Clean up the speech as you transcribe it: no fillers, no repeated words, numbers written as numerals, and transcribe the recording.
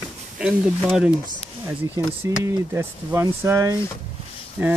And the bottoms, as you can see, that's the one side.